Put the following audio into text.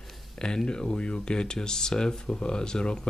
and you get yourself 0.